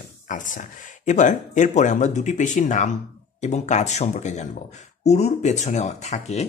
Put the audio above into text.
আচ্ছা, এবার এরপরে আমরা দুটি পেশির নাম এবং কাজ সম্পর্কে জানব। উরুর পেছনে থাকে।